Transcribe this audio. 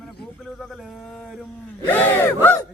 പൂക്കലു സകലരും.